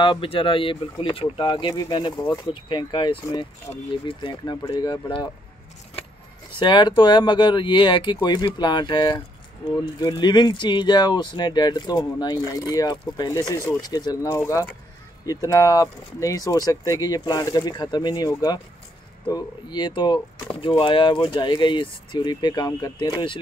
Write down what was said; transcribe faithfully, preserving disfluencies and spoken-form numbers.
अब बेचारा ये बिल्कुल ही छोटा, आगे भी मैंने बहुत कुछ फेंका है इसमें, अब ये भी फेंकना पड़ेगा। बड़ा सैड तो है, मगर ये है कि कोई भी प्लांट है वो जो लिविंग चीज़ है उसने डेड तो होना ही है। ये आपको पहले से ही सोच के चलना होगा। इतना आप नहीं सोच सकते कि ये प्लांट कभी ख़त्म ही नहीं होगा। तो ये तो जो आया है वो जाएगा ही, इस थ्योरी पे काम करते हैं तो इसलिए।